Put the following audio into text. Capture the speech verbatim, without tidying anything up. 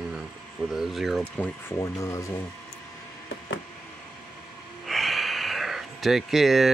You know, with a zero point four nozzle. Take care.